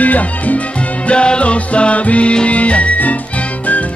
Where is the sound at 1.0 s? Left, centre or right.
Left.